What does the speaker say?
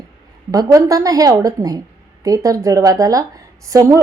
भगवंतांना हे आवडत नाही. ते तर जडवादाला समूळ.